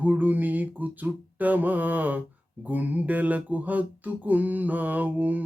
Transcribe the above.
నీకు చుట్టమా గుండెలకు హత్తుకున్నావు.